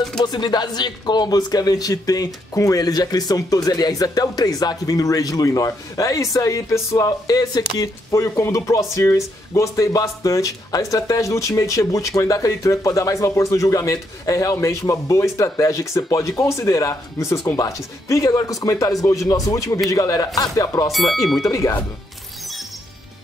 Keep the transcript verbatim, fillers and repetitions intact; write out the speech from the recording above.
Possibilidades de combos que a gente tem com eles, já que eles são todos L Rs, até o três A que vem do Rage Luinor. É isso aí, pessoal. Esse aqui foi o combo do Pro Series. Gostei bastante. A estratégia do Ultimate Reboot com ainda aquele tranco pra dar mais uma força no julgamento é realmente uma boa estratégia que você pode considerar nos seus combates. Fique agora com os comentários Gold do nosso último vídeo, galera. Até a próxima e muito obrigado.